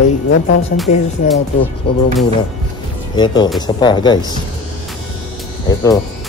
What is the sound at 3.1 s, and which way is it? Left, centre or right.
Speech, centre.